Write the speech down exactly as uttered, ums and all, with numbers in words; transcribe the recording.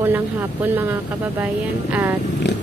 Ng hapon mga kababayan at